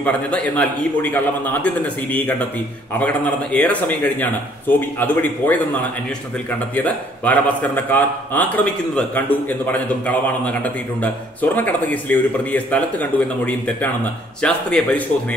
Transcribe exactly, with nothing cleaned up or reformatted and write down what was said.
പറഞ്ഞത്. എന്നാൽ ഈ മൊഴി കള്ളമെന്ന് ആദ്യം തന്നെ C B I കണ്ടെത്തി. അപകടം നടന്ന് ഏറെ സമയം കഴിഞ്ഞാണ് സോബി അതുവഴി പോയതെന്നാണ് അന്വേഷണത്തിൽ കണ്ടെത്തിയത്. ബാലഭാസ്കറിന്റെ കാർ ആക്രമിക്കുന്നത് കണ്ടു എന്ന് പറഞ്ഞതും കളവാണെന്ന് കണ്ടെത്തിയിട്ടുണ്ട്. സ്വർണ്ണക്കടത്ത് കേസിലെ ഒരു പ്രതിയെ സ്ഥലത്ത് കണ്ടു എന്ന മൊഴിയും തെറ്റാണെന്ന് ശാസ്ത്രീയ പരിശോധനയിൽ